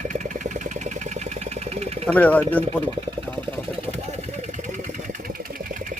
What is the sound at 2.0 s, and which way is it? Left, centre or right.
Speech, centre.